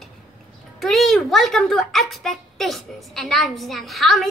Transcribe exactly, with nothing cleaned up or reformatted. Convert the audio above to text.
Today, welcome to Expectations, and I'm Zidane Hamid.